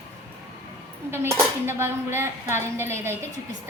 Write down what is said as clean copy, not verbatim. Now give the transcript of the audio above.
ఇంకా మీకు కింద భాగం కూడా కాలిందో లేదో అయితే చూపిస్తాను.